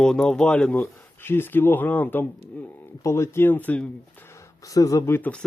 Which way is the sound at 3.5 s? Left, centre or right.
Left.